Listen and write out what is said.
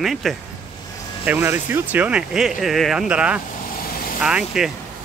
È una restituzione e andrà anche